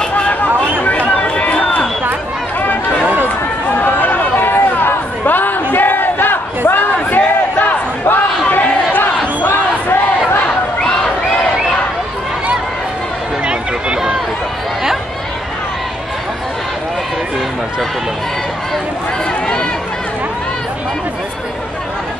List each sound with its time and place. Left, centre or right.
0.7 s chatter: left
3.8 s chatter: left
8.0 s crowd: left
9.5 s crowd: left
13.5 s a sound: right
19.4 s run: left